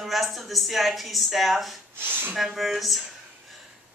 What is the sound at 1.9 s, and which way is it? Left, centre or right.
Speech, right.